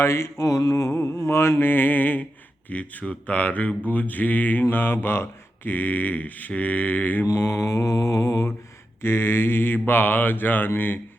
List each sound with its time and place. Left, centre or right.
0.0 s mantra: left
0.9 s music: left
2.6 s speech: left
4.7 s mantra: left
7.3 s mantra: left
9.0 s mantra: left